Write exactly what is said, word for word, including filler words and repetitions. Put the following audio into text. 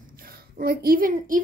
Like even even.